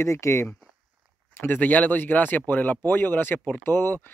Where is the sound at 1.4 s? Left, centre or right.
Left.